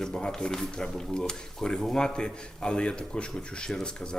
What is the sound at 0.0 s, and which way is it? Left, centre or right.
Speech, centre.